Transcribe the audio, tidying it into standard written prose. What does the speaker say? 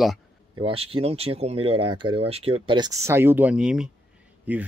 Lá. Eu acho que não tinha como melhorar, cara. Eu acho que parece que saiu do anime e